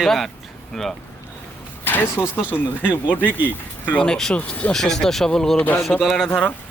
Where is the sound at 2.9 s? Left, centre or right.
Left.